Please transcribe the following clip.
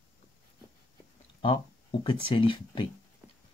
A وكتسالي في B.